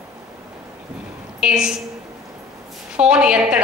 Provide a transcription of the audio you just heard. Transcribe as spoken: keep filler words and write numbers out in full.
Is phone ఎత్తడం.